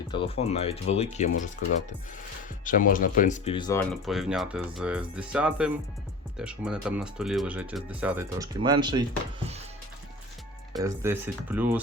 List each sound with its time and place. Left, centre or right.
0.1 s speech: centre
2.6 s speech: left; by 9.0 s centre
10.7 s speech: centre